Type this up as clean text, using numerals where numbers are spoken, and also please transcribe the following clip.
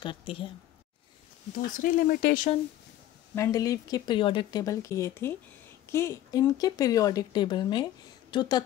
करती है। दूसरी लिमिटेशन मेंडलीव की पीरियोडिक टेबल की ये थी कि इनके पीरियोडिक टेबल में जो तत्व